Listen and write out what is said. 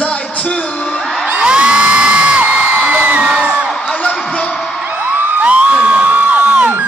I too. I love you guys. I love you, bro. Yeah. I love you.